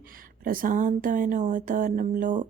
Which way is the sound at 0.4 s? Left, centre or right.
Right.